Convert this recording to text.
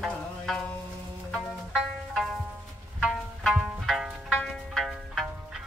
(no speech)